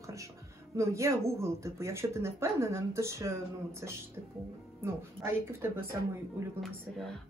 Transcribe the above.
Хорошо. Ну, є Google, типу, якщо ти не впевнена, ну то ж, ну, це ж, типу, ну. А який в тебе самий улюблений серіал?